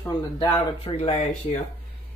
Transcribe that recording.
From the Dollar Tree last year.